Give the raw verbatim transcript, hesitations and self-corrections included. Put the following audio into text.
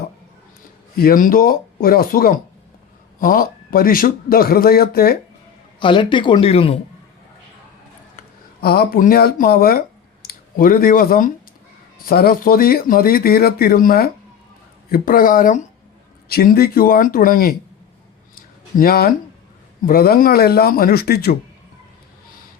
എന്തോ ഒരസുഖം ആ പരിശുദ്ധ ഹൃദയത്തെ അലട്ടിക്കൊണ്ടിരുന്നു. ആ പുണ്യാത്മാവ് ഒരു ദിവസം സരസ്വതി നദീതീരത്തിരുന്ന് ഇപ്രകാരം ചിന്തിക്കുവാൻ തുടങ്ങി: ഞാൻ വ്രതങ്ങളെല്ലാം അനുഷ്ഠിച്ചു.